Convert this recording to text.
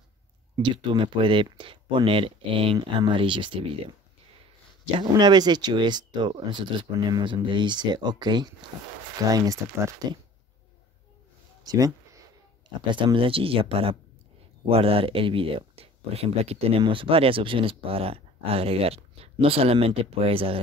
YouTube me puede poner en amarillo este video. Ya una vez hecho esto, nosotros ponemos donde dice OK, acá en esta parte. ¿Sí ven? Aplastamos allí ya para guardar el video. Por ejemplo, aquí tenemos varias opciones para agregar. No solamente puedes agregar.